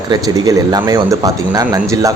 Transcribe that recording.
இருக்கிற செடிகள் எல்லாமே வந்து பார்த்திங்கன்னா நஞ்சில்லா.